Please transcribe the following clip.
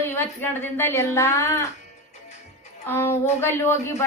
ಇವತ್ತು ಗಂಟದಿಂದ ಅಲ್ಲಿ ಎಲ್ಲ ಹೋಗಲ್ಲಿ ಹೋಗಿ.